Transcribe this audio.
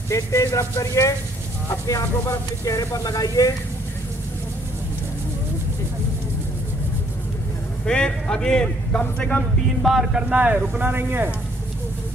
तेज तेज रब करिए, अपनी आंखों पर, अपने चेहरे पर लगाइए। फिर अगेन कम से कम 3 बार करना है, रुकना नहीं है।